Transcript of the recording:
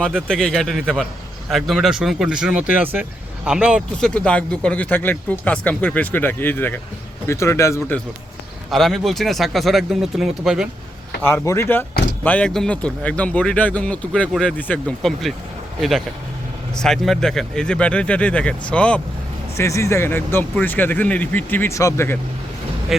আমাদের থেকে এই গাড়িটা নিতে পারেন। একদম এটা শোরুম কন্ডিশনের মতোই আছে। আমরা অথচ একটু দাগ দুগ কোনো কিছু থাকলে একটু কাজ কাম করে ফ্রেশ করে রাখি। এই যে দেখেন ভিতরে ড্যাশবোর্ড ট্যাশবোর্ড। আর আমি বলছি না, চাক্কা ছড়া একদম নতুন মতো পাইবেন। আর বডিটা ভাই একদম নতুন, একদম বডিটা একদম নতুন করে করে দিছে, একদম কমপ্লিট। এই দেখেন সাইড ম্যাট দেখেন, এই যে ব্যাটারি ট্যাটারি দেখেন, সব চেসিস দেখেন একদম পরিষ্কার দেখেন, রিপিট টিপিট সব দেখেন। এই।